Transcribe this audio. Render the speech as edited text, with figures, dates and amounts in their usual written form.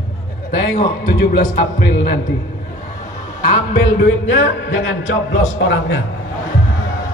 Tengok 17 April nanti. Ambil duitnya, jangan coblos orangnya.